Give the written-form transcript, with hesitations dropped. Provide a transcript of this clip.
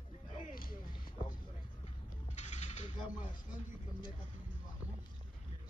Pegar uma sandra que a mulher tá pedindo o almoço.